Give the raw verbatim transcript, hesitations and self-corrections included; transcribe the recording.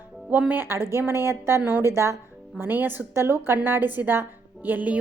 ಒಮ್ಮೆ ಅಡುಗೆ ಮನೆಯತ್ತ ನೋಡಿದ. ಮನೆಯ ಸುತ್ತಲೂ ಕಣ್ಣಾಡಿಸಿದ. ಎಲ್ಲಿಯೂ.